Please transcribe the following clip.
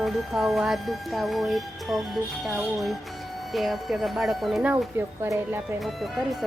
દુખાવો, હાથ દુખતા હોય, પગ દુખતા હોય, તે ઉપયોગ બાળકોને ના ઉપયોગ કરે, એટલે આપણે એનો ઉપયોગ કરી શકીએ.